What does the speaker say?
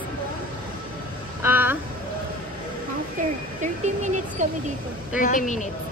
After 30 minutes kami dito. 30 minutes.